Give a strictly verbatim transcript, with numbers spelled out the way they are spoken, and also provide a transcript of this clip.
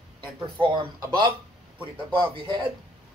And perform above, put it above your head.